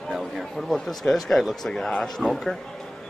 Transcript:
Down here. What about this guy? This guy looks like a hash smoker.